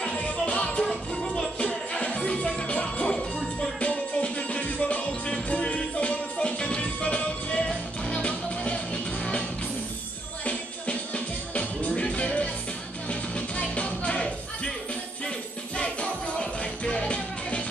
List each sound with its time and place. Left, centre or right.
0.1 s music: left
1.1 s music: centre
1.6 s music: left
10.4 s music: left